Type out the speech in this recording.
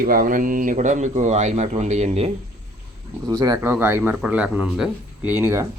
ఈ భావనన్నీ కూడా మీకు ఆయిల్ మార్కులు ఉండేయండి. ఇప్పుడు చూసారు, ఎక్కడ ఒక ఆయిల్ మార్క్ కూడా లేకుండా ఉంది క్లీన్గా.